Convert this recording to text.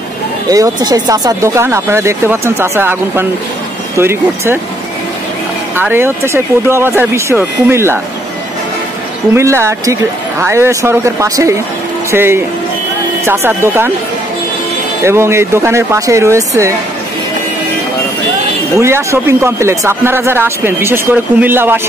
এই হচ্ছে সেই চাচার দোকান, আপনারা দেখতে পাচ্ছেন চাচা আগুন পান তৈরি করছে। আর এই হচ্ছে সেই পদুয়া বাজার বিশ্ব কুমিল্লা, কুমিল্লা ঠিক হাইওয়ে সড়কের পাশেই সেই চাচার দোকান, এবং এই দোকানের পাশেই রয়েছে ভুইয়া শপিং কমপ্লেক্স। আপনারা যারা আসবেন, বিশেষ করে কুমিল্লাবাসী।